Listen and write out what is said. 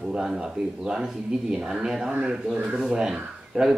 අපේ පුරාණ සිද්ධි තියෙනවා. අන්න ඒවා තමයි මේ තොරතුරු හොයන්නේ. ඒතර අපි.